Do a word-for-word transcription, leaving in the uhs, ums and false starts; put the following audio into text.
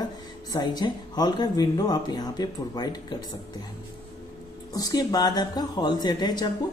Size है। Hall का window आप यहाँ पे प्रोवाइड कर सकते हैं। उसके बाद आपका हॉल से अटैच आपको।